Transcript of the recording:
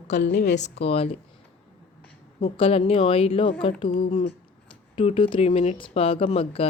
ముక్కల్ని వేసుకోవాలి. ముక్కలన్నీ ఆయిల్లో ఒక 2 to 3 minutes బాగా మగ్గాలి.